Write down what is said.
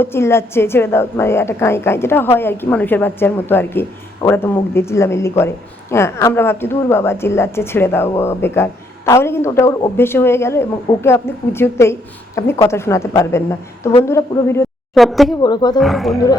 চিল্লাচ্ছে ছেড়ে দাও, মানে একটা কাঁই কাঁই যেটা হয় আর কি মানুষের বাচ্চার মতো আর কি, ওরা তো মুখ দিয়ে চিল্লামিল্লি করে। হ্যাঁ, আমরা ভাবছি দূর বাবা চিল্লাচ্ছে ছেড়ে দাও, ও বেকার। তাহলে কিন্তু ওটা ওর অভ্যেস হয়ে গেল এবং ওকে আপনি কিছুতেই আপনি কথা শোনাতে পারবেন না। তো বন্ধুরা, পুরো ভিডিও সব থেকে বড় কথা হলো বন্ধুরা।